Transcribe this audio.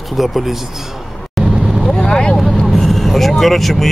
Туда полезет. В общем, короче, мы.